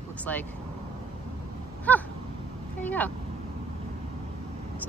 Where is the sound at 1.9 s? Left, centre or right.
Centre.